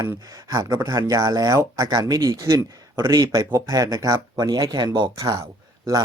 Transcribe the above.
หากรับประทานยาแล้วอาการไม่ดีขึ้นรีบไปพบแพทย์นะครับ วันนี้ไอแคนบอกข่าวลา